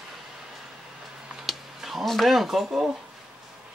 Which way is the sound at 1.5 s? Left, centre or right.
Centre.